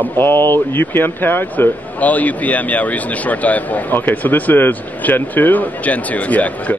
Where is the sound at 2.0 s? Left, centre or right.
Left.